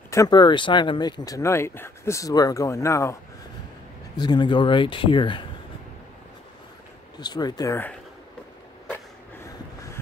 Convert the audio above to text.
Temporary sign I'm making tonight, this is where I'm going now, is going to go right here. Just right there.